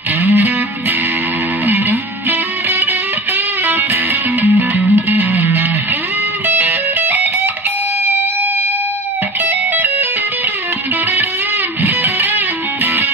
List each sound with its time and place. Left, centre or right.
0.2 s music: right
9.4 s music: right
11.8 s music: right